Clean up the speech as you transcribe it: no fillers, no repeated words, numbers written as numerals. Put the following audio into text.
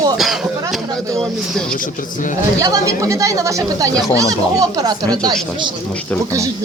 Оператора били. Я вам відповідаю на ваше питання. Били мого оператора. Далі пішли. Наш телеканал. Покажіть.